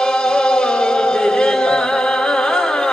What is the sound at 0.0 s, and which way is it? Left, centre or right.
Music, left.